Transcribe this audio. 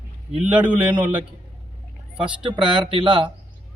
ఇల్లు అడుగు లేని వాళ్ళకి ఫస్ట్ ప్రయారిటీలా.